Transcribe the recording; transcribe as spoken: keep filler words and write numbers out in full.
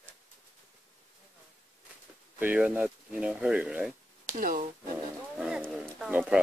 So you are not in a hurry, right? No, I'm not. Uh, uh, no problem.